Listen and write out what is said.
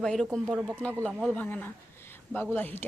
বা এরকম বড় বকনাগুলো মল ভাঙে না বা ওগুলা হিটে।